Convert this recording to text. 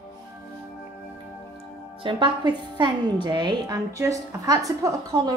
So I'm back with Fendy. I've had to put a collar